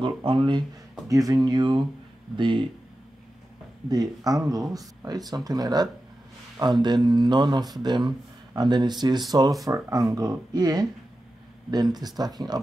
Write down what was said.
Only giving you the angles, right? Something like that, and then none of them, and then it says sulfur angle A, then it is talking about.